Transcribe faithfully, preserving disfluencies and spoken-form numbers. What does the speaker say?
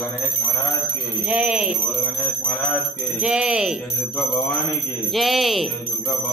गणेश महाराज की జై. बोलो गणेश महाराज की జై. जय दुर्गा भवानी की జై. जय दुर्गा।